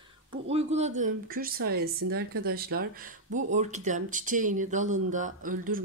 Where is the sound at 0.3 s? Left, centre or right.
Centre.